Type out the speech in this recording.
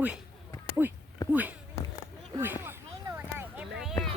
อุ้ย อุ้ย อุ้ย อุ้ย ให้หนูหน่อยได้ไหมอะ